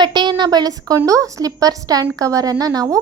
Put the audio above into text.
ಬಟ್ಟೆಯನ್ನು ಬಳಸ್ಕೊಂಡು slipper stand ಕವರನ್ನು ನಾವು.